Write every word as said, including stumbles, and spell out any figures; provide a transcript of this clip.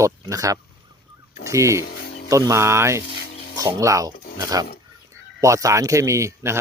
ดนะครับ ที่ต้นไม้ ของเรานะครับ ปลอดสารเคมีนะครับ